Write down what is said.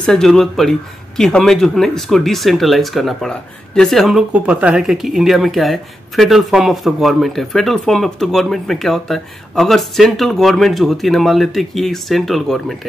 ऐसा जरूरत पड़ी कि हमें जो है ना इसको डिसेंट्रलाइज करना पड़ा। जैसे हम लोग को पता है कि इंडिया में क्या है, federal form of the government है। Federal form of the government में क्या होता है, अगर सेंट्रल गवर्नमेंट जो होती है ना, मान लेते हैं कि ये सेंट्रल गवर्नमेंट है।